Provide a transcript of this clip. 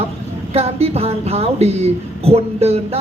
การที่ทางเท้าดี คนเดินได้